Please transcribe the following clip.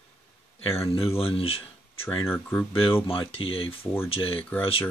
Aaron Newland's trainer group build, my TA4J Aggressor.